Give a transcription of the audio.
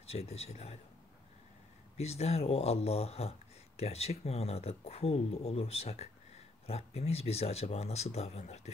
Celle Celaluhu. Bizler o Allah'a gerçek manada kul olursak Rabbimiz bize acaba nasıl davranır?